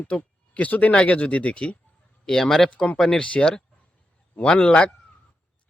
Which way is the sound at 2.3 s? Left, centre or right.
Centre.